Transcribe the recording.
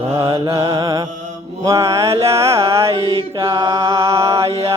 সালামু আলাইকা।